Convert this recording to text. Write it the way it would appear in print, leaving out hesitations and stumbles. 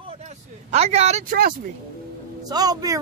I got it, trust me. It's all being